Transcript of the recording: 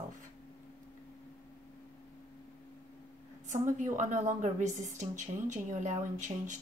Some of you are no longer resisting change and you're allowing change